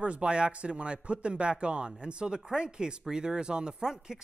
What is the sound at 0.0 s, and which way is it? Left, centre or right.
Speech, right.